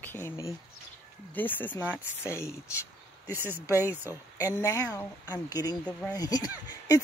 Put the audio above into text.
Zucchini. This is not sage. This is basil. And now I'm getting the rain. It's